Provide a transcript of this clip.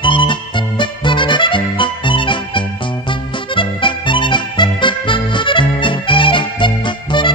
(no speech)